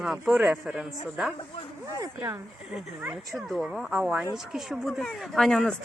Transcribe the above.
А, по референсу, да? Ну, не прям. Угу, чудово. А у Анічки що буде? Аня у нас.